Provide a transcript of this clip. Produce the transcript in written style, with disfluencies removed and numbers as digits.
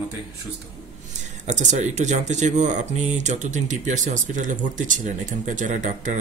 মতে সুস্থ। আচ্ছা স্যার, একটু জানতে চাইবো, আপনি যতদিন ডিপিআরসি হসপিটালে ভর্তি ছিলেন, এখানকার যারা ডাক্তার